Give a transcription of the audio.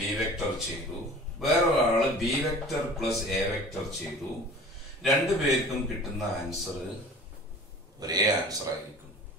B vector ചെയ്തു, വേറൊരാള് B vector plus A vector ചെയ്തു. രണ്ടുപേർക്കും കിട്ടുന്ന ആൻസർ ഒരേ ആൻസർ ആയിരിക്കും.